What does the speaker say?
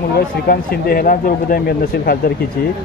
मुलगा श्रीकांत शिंदे ह्याला जर उमेदवारी मिळत नसेल खासदारकीची.